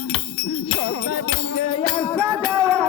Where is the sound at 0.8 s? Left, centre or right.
Left.